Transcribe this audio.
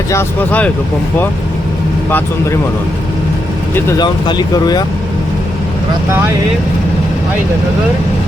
आसपास आहे तो पंप पाचुंदरी म्हणून, तिथं जाऊन खाली करूया. तर आता आहे अहिल्यानगर.